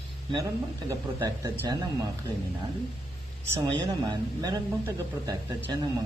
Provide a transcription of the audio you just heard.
Meron bang taga-protekta dyan ng mga kriminal? So ngayon naman, meron bang taga-protekta dyan ng mga